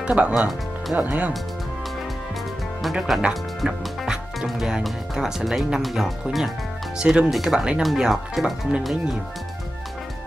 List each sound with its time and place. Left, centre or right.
0.0 s speech: right
0.3 s speech: centre
0.9 s speech: right
2.8 s speech: centre